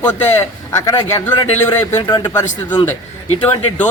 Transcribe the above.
పోతే అక్కడ గెడ్డలోనే డెలివరీ అయిపోయినటువంటి పరిస్థితి ఉంది. ఇటువంటి.